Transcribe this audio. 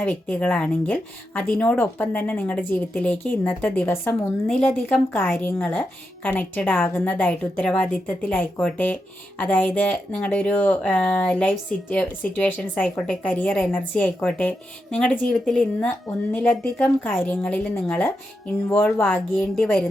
വ്യക്തികളാണെങ്കിൽ അതിനോടൊപ്പം തന്നെ നിങ്ങളുടെ ജീവിതത്തിലേക്ക് ഇന്നത്തെ ദിവസം ഒന്നിലധികം കാര്യങ്ങൾ കണക്റ്റഡ് ആകുന്നതായിട്ട്, ഉത്തരവാദിത്തത്തിലായിക്കോട്ടെ, അതായത് നിങ്ങളുടെ ഒരു ലൈഫ് സിറ്റുവേഷൻസ് ആയിക്കോട്ടെ, കരിയർ എനർജി ആയിക്കോട്ടെ, നിങ്ങളുടെ ജീവിതത്തിൽ ഇന്ന് ഒന്നിലധികം കാര്യങ്ങളിൽ നിങ്ങൾ ഇൻവോൾവ് ആകേണ്ടി വരുന്ന.